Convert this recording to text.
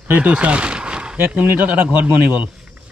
সেইটো চাওক, 1 মিনিটত এটা ঘট বনি গ'ল।